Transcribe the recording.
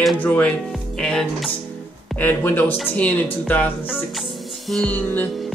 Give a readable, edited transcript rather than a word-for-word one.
Android and Windows 10 in 2016.